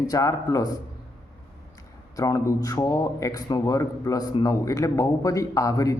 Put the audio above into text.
4 plus 3 દુ 6, એક્સનો વર્ગ plus 9. એટલે બહુપદી આવી રીતે.